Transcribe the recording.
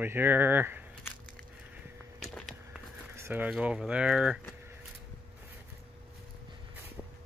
Here. So I go over there.